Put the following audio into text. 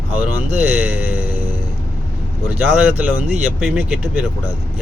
அவர் வந்து ஒரு ஜாதகத்தில் வந்து எப்பயுமே கெட்டு போயிடக்கூடாது.